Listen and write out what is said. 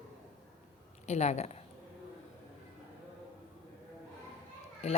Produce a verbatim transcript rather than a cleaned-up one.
ఇలాగా. ఇలా.